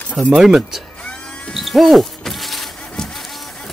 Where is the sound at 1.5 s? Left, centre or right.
Centre.